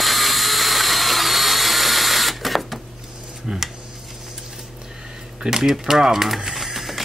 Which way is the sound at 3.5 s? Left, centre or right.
Centre.